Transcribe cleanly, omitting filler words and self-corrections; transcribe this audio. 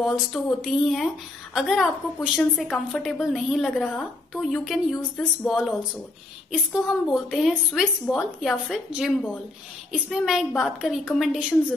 Balls तो होती ही हैं। अगर आपको कुशन से कंफर्टेबल नहीं लग रहा तो you can use this ball also. इसको हम बोलते हैं स्विस बॉल या फिर जिम बॉल। इसमें मैं एक बात का रिकमेंडेशन।